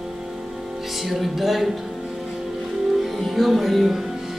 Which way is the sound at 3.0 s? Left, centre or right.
Centre.